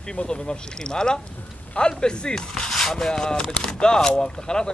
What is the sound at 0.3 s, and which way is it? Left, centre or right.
Speech, centre.